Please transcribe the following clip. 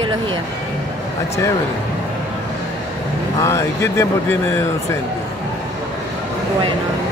Biología. Ah, chévere. Ah, ¿y qué tiempo tiene de docente? Bueno,